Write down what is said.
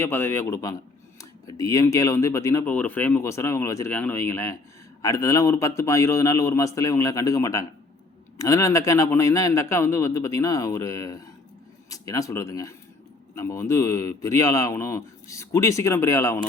பதவியாக கொடுப்பாங்க. இப்போ டிஎம்கேல வந்து பார்த்திங்கன்னா இப்போ ஒரு ஃப்ரேமுக்கோசரம் இவங்களை வச்சுருக்காங்கன்னு வைங்களேன், அடுத்ததெல்லாம் ஒரு 10 20 நாள் ஒரு மாதத்துல இவங்கள கண்டுக்க மாட்டாங்க. அதனால் இந்த அக்கா என்ன பண்ணும், என்ன இந்த அக்கா வந்து வந்து பார்த்திங்கன்னா ஒரு என்ன சொல்கிறதுங்க, நம்ம வந்து பெரிய ஆளாகணும், கூடிய சீக்கிரம் பெரிய ஆளாகணும்.